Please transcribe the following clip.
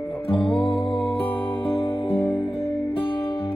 Noon.